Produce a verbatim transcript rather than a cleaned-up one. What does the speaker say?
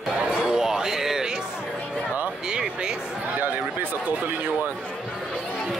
Wow, Did they replace? Huh? Did they replace? Yeah, they replaced a totally new one.